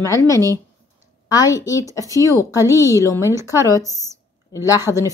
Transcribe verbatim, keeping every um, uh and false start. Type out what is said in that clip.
مع ال many. I eat a few، قليل من ال carrots. نلاحظ إن.